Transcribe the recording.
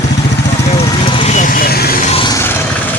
அப்படியே ஒரு மீனை தூக்கிட்டாப்புல.